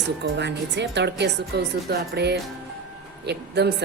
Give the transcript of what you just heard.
સુકવવાની છે. તડકે સુકવશું તો આપણે એકદમ.